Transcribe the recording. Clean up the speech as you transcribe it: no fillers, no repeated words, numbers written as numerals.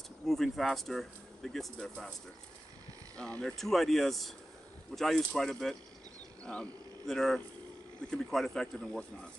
Moving faster that gets it there faster. There are two ideas which I use quite a bit that can be quite effective in working on it.